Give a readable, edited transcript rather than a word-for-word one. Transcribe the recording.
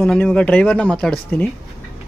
ನಾನು ಇವಾಗ ಡ್ರೈವರ್ನ ಮಾತಾಡಿಸ್ತೀನಿ.